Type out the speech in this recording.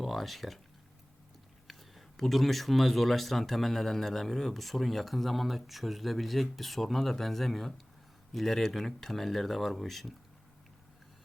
Aşikar. Bu durumu iş bulmayı zorlaştıran temel nedenlerden biri ve bu sorun yakın zamanda çözülebilecek bir soruna da benzemiyor. İleriye dönük temelleri de var bu işin.